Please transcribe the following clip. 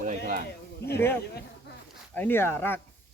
อะไรข้างล่าง นี่เรียกไอ้เนี่ยราก